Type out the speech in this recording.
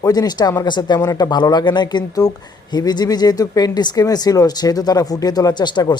ওই জিনিসটা আমার কাছে তেমন একটা ভালো লাগে না, কিন্তু হিবিজিবি যেহেতু পেন্ট স্কিমে ছিল সেহেতু তারা ফুটিয়ে তোলার চেষ্টা করছে।